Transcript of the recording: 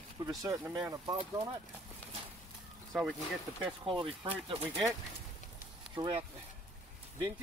With a certain amount of buds on it, so we can get the best quality fruit that we get throughout the vintage.